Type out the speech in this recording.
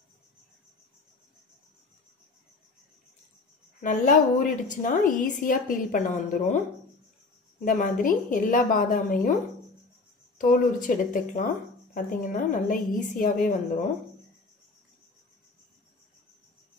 நல்லா ஊறிடுச்சுன்னா ஈஸியாக பீல் பண்ண வந்துடும். இந்த மாதிரி எல்லா பாதாமையும் தோல் உரித்து எடுத்துக்கலாம். பார்த்திங்கன்னா நல்லா ஈஸியாகவே வந்துடும்.